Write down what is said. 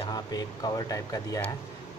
यहाँ पे एक कवर टाइप का दिया है।